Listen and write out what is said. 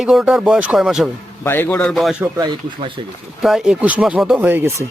এই গরুটার বয়স কয় মাস হবে? ভাই, এগোড়ার বয়সও প্রায় 21 মাস হয়ে গেছে। প্রায় 21 মাস মতো হয়ে গেছে।